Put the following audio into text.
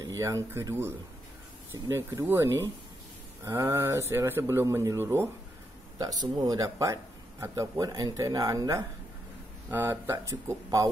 Yang kedua. Signal kedua ni saya rasa belum menyeluruh, tak semua dapat, ataupun antena anda tak cukup power.